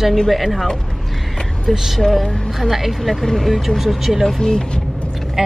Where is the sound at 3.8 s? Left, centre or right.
Centre.